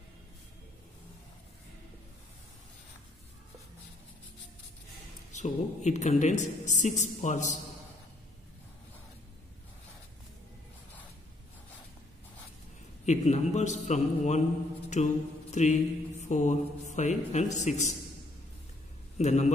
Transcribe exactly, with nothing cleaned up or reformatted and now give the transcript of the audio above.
So it contains six parts. It numbers from one, two, three, four, five and six. The number